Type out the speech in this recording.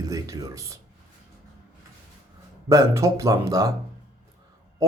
Ekliyoruz. Ben toplamda